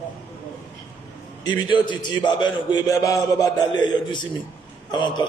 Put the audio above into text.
Ibi tí ó ti tì í bá bẹ́nu pé bẹ́ẹ̀ bá dalẹ̀ ẹ̀ yọjú sí mi àwọn nǹkan.